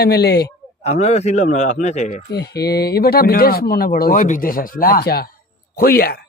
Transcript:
MLA. আপনারে চিনলাম না, আপনে কে? এ হে, ই বেটা বিদেশ মনে বড় ওই বিদেশ আছলা। আচ্ছা। কইয়ার।